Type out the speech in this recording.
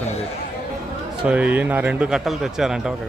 So ఈయన రెండు కట్టలు తెచ్చారంట ఒక.